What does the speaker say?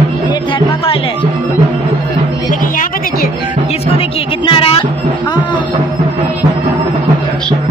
ये थर्माकोल है। देखिए यहाँ पे देखिए, इसको देखिए कितना आराम।